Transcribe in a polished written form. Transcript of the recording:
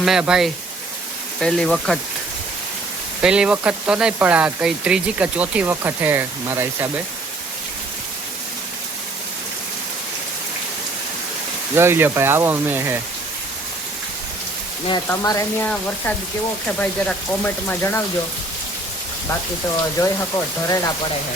મેં ભાઈ પહેલી વખત તો નહીં, પણ આ કઈ ત્રીજી કે ચોથી વખત હે મારા હિસાબે. જોઈ લ્યો ભાઈ, આવો મેં હે. ને તમારે ત્યાં વરસાદ કેવો છે ભાઈ, જરાક કોમેન્ટમાં જણાવજો. બાકી તો જોઈ શકો, ધરેડા પડે છે.